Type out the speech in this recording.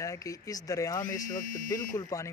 है कि इस दरिया में इस वक्त बिल्कुल पानी।